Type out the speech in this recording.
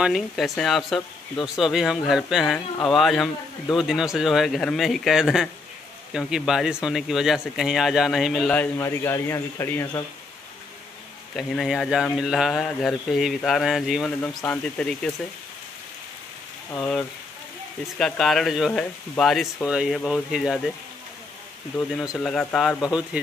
Morning, कैसे हैं आप सब दोस्तों। अभी हम घर पे हैं। आज हम 2 दिनों से जो है घर में ही कैद हैं, क्योंकि बारिश होने की वजह से कहीं आ जा नहीं मिल रहा है। हमारी गाड़ियां भी खड़ी हैं सब, कहीं नहीं आ जा मिल रहा है। घर पे ही बिता रहे हैं जीवन एकदम शांति तरीके से। और इसका कारण जो है बारिश हो रही है बहुत ही ज़्यादा, 2 दिनों से लगातार बहुत ही।